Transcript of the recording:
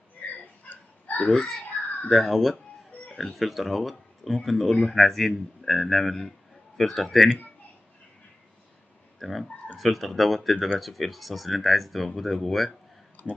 Close. ده اهوت الفلتر اهوت. ممكن نقول له إحنا عايزين نعمل فلتر تاني. تمام، الفلتر دوت تبدأ بقى تشوف إيه الخصائص اللي انت عايزها تبقى موجودة جواه.